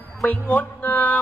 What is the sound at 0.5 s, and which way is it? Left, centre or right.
Music, left.